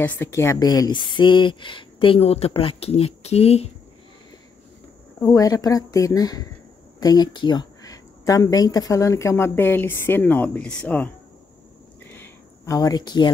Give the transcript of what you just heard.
Esta aqui é a BLC. Tem outra plaquinha aqui. Ou era pra ter, né? Tem aqui, ó. Também tá falando que é uma BLC Nobilis, ó. A hora que